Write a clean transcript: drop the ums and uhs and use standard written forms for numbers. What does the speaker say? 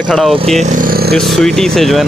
खड़ा होके इस स्वीटी से जो है।